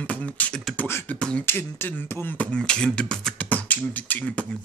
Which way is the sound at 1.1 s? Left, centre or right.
Centre.